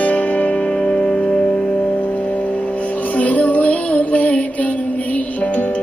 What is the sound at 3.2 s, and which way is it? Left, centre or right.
Music, left.